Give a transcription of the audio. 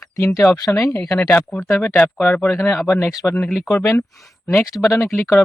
তিনটে অপশানে এখানে ট্যাপ করতে হবে। ট্যাপ করার পর এখানে আবার নেক্সট বাটনে ক্লিক করবেন। নেক্সট বাটনে ক্লিক করার